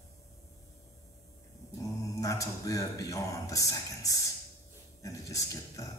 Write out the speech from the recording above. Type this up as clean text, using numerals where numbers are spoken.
Not to live beyond the seconds and to just get the